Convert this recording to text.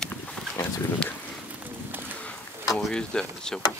Ja, natuurlijk. Hoe is dat? Zo.